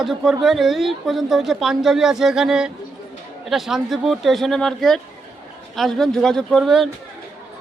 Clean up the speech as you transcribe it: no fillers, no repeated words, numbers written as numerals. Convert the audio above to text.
যোগাযোগ করবেন। এই পর্যন্ত হচ্ছে পাঞ্জাবি আছে এখানে, এটা শান্তিপুর স্টেশনে মার্কেট, আসবেন যোগাযোগ করবেন।